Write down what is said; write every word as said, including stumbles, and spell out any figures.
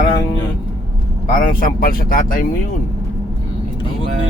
Parang, parang sampal sa tatay mo yun. Mm. Huwag Hindi ma-